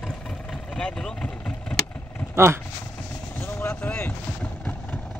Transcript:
Tegai di rumpu.